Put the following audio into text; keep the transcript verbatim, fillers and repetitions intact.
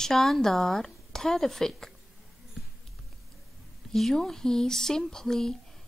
शानदार, टेरिफिक। यूं ही, सिंपली।